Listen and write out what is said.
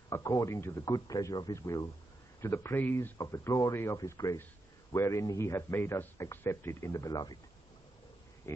According to the good pleasure of his will, to the praise of the glory of his grace, wherein he hath made us accepted in the Beloved. In